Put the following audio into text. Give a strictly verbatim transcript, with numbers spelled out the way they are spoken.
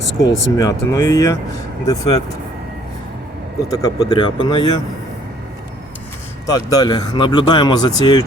Скол з м'ятиною є, дефект. Отака подряпина є. Так, далі наблюдаємо за цією.